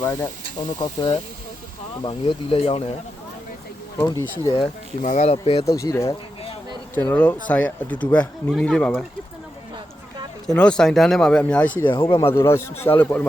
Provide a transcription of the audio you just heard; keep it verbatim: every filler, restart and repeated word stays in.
ပိုင်းနဲ့သုံးတော့ခေါက်ဆွဲဒီမှာငရုတ်သီးလည်းရောင်းတယ်ပုံးတီရှိတယ်ဒီမှာကတော့ပဲသုပ်ရှိတယ်ကျွန်တော်တို့ဆိုင်အတူတူပဲနီးနီးလေးပါပဲကျွန်တော်တို့ဆိုင်တန်းထဲမှာပဲအများကြီးရှိတယ်ဟိုဘက်မှာဆိုတော့ရှားလို့ပေါ့။